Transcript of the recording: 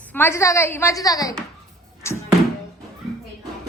माझी जागा आहे ही, माझी जागा आहे.